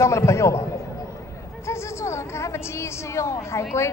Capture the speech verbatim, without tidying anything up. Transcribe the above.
他们的朋友吧。这只做的很可爱，他们机翼是用海龟。